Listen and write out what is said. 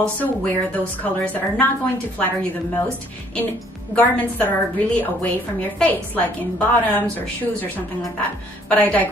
Also wear those colors that are not going to flatter you the most in garments that are really away from your face, like in bottoms or shoes or something like that. But I digress.